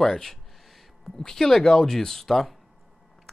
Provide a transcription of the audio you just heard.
Parte. O que que é legal disso, tá?